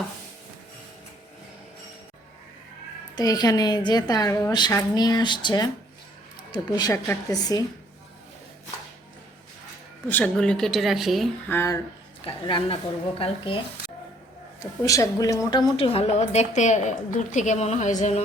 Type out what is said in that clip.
তো এখানে যে তার বাবা শাক নিয়ে আসছে, তো পুঁই শাক কাটতেছি। পুঁই শাকগুলি কেটে রাখি আর রান্না করব কালকে। তো পুঁই শাকগুলি মোটামুটি ভালো, দেখতে দূর থেকে মনে হয় যেন।